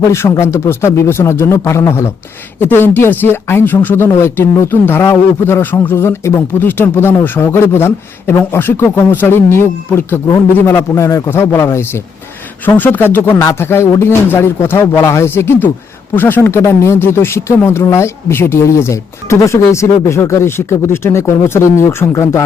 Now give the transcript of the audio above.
সংক্রান্ত প্রস্তাব বিবেচনার জন্য পাঠানো হলো। এতে এনটিআরসিএ এর আইন সংশোধন ও একটি নতুন ধারা ও উপধারা সংযোজন এবং প্রতিষ্ঠান প্রধান ও সহকারী প্রধান এবং অশিক্ষক কর্মচারী নিয়োগ পরীক্ষা গ্রহণ বিধিমালা প্রণয়নের কথাও বলা রয়েছে। সংসদ কার্যকর না থাকায় অর্ডিন্যান্স জারির কথাও বলা হয়েছে, কিন্তু প্রশাসন ক্যাডার নিয়ন্ত্রিত শিক্ষা মন্ত্রণালয় বিষয়টি এড়িয়ে যায়। তো দর্শক, এই ছিল বেসরকারি শিক্ষা প্রতিষ্ঠানে কর্মচারী নিয়োগ সংক্রান্ত।